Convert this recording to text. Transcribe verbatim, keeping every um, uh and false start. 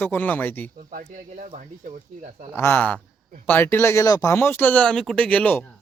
तो कोणाला माहिती. पण पार्टीला गेल्यावर भांडी शेवटची घासायला. हा, पार्टीला गेलो, फार्म हाऊसला जर आम्ही कुठे गेलो.